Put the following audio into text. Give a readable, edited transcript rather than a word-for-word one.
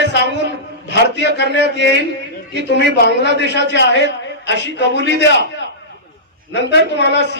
सांगून भारतीय करण्यात येईल की तुम्ही बांगलादेशाचे आहेत अशी कबुली द्या, नंतर तुम्हाला.